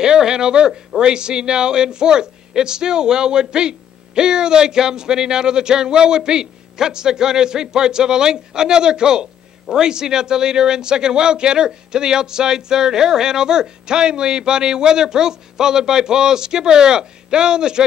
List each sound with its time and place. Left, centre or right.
0.0 s speech: right